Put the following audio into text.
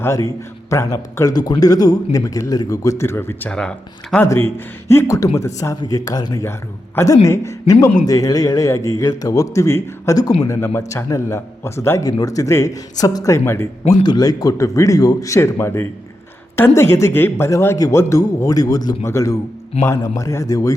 ಹಾರಿ ಪ್ರಾಣ ಕಳೆದುಕೊಂಡಿರೋದು ನಿಮಗೆಲ್ಲರಿಗೂ ಗೊತ್ತಿರುವ ವಿಚಾರ. ಆದರೆ ಈ ಕುಟುಂಬದ ಸಾವಿಗೆ ಕಾರಣ ಯಾರು? ಅದನ್ನೇ ನಿಮ್ಮ ಮುಂದೆ ಎಳೆ ಎಳೆಯಾಗಿ ಹೇಳ್ತಾ ಹೋಗ್ತೀವಿ. ಅದಕ್ಕೂ ಮುನ್ನ ನಮ್ಮ ಚಾನೆಲ್ನ ಹೊಸದಾಗಿ ನೋಡ್ತಿದ್ರೆ ಸಬ್ಸ್ಕ್ರೈಬ್ ಮಾಡಿ, ಒಂದು ಲೈಕ್ ಕೊಟ್ಟು ವಿಡಿಯೋ ಶೇರ್ ಮಾಡಿ. ತಂದೆ ಎದೆಗೆ ಬಲವಾಗಿ ಒದ್ದು ಓಡಿ ಹೋದ್ಲು ಮಗಳು. ಮಾನ ಮರ್ಯಾದೆ.